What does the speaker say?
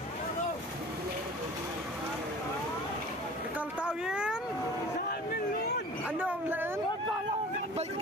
Kal tauvin. Anom le in.